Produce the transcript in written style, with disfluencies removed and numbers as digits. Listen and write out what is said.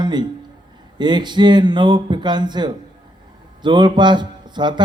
109 पिकांचं जवळपास 7.